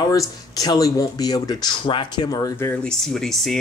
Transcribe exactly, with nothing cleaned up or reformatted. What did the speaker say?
Kelly won't be able to track him or at very least see what he's seeing.